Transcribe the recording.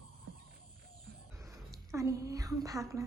อันนี้ห้องพักนะ